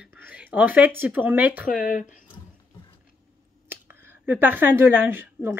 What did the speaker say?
En fait, c'est pour mettre le parfum de linge. Donc